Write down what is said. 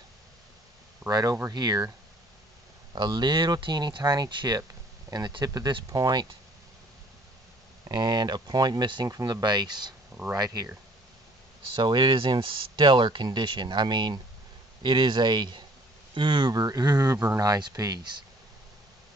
Right over here, a little teeny tiny chip in the tip of this point, and a point missing from the base right here. So it is in stellar condition. I mean, it is a uber, uber nice piece.